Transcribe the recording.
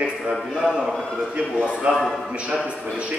Экстраординарного, которое требовало сразу вмешательства, решения.